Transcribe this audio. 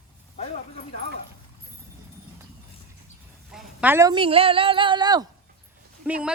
ไปว่ะไปกับพี่ดาวอ่ะ มาเร็วมิ่งเร็วเร็วเร็วเร็ว มิ่งมา